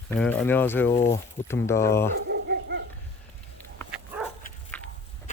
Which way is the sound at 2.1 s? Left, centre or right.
Right.